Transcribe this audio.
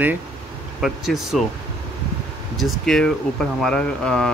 2500, जिसके ऊपर हमारा।